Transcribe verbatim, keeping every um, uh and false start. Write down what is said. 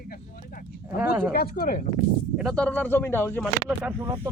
হ্যাঁ, বলছি কাজ করেন। এটা তো আর ওনার জমি না, ওই যে মাটিগুলো কাটছে ওনার তো।